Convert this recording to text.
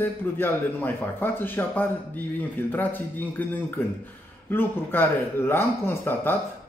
Pluvialele nu mai fac față și apar infiltrații din când în când. Lucru care l-am constatat.